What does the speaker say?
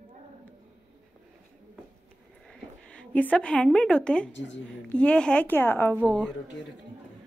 ये सब हैंडमेड होते हैं? जी जी। ये है क्या वो? रोटियां रखने के लिए।